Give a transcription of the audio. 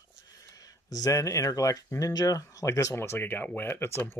Zen Intergalactic Ninja. Like this one looks like it got wet at some point.